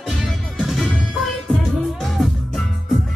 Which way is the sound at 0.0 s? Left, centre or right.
Centre.